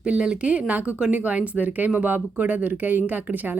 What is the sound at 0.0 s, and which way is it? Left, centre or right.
A woman's voice, right.